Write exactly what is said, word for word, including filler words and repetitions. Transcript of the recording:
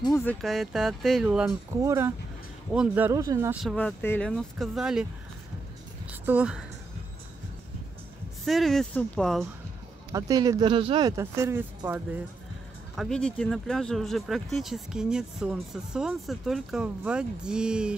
Музыка — это отель Ланкора. Он дороже нашего отеля, но сказали, что сервис упал. Отели дорожают, а сервис падает. А видите, на пляже уже практически нет солнца. Солнце только в воде.